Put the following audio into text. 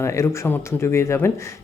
এরূপ সমর্থন জুগিয়ে যাবেন।